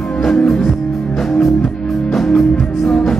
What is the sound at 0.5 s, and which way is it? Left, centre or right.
Music, centre.